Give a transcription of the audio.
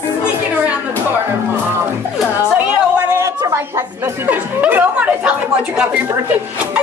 Sneaking around the corner, Mom. So you don't want to answer my text messages. You don't want to tell me what you got for your birthday.